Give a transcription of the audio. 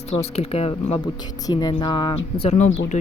Оскільки, мабуть, ціни на зерно будуть.